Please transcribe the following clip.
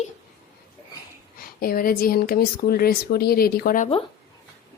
এবারে জিহানকে আমি school dress পরিয়ে রেডি করাবো।